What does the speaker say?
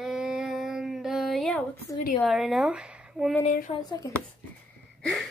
And yeah, what's the video at right now? 1 minute and 5 seconds.